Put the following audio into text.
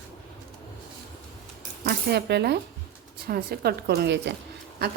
असे आपल्याला छान असे कट करून घ्यायचे. आता.